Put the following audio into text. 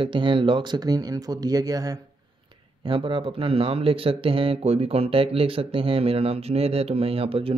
सकते हैं lock screen info दिया गया है। यहाँ पर आप अपना नाम लिख सकते हैं, कोई भी कॉन्टैक्ट लिख सकते हैं। मेरा नाम जुनैद है तो मैं यहाँ पर।